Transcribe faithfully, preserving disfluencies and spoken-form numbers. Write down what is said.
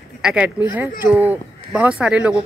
Academy है जो बहुत सारे लोगों।